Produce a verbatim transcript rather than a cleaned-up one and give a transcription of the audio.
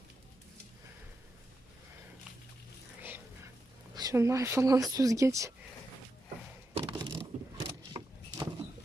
Şunlar falan süzgeç.